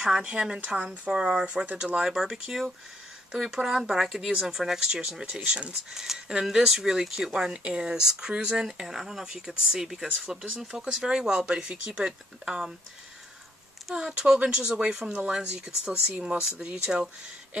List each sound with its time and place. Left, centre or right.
0.0 s speech: centre
7.5 s speech: right
8.8 s speech: centre
9.2 s speech: centre
13.9 s speech: right